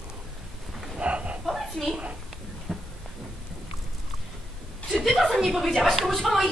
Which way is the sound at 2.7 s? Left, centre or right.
Centre.